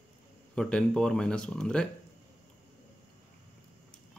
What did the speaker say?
So 10 power -1 ಅಂದರೆ.